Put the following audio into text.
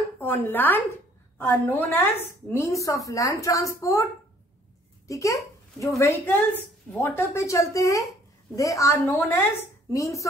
On land are known as means of land transport. ठीक है, जो vehicles water पे चलते हैं they are known as means.